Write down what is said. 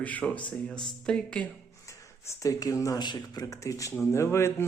Пройшовся я стики. Стиків наших практично не видно.